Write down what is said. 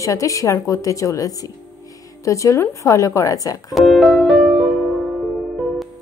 সাথে শেয়ার করতে চলেছি। তো চলুন ফলো করা যাক।